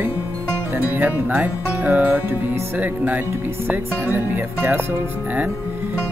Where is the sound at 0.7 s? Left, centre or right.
Right.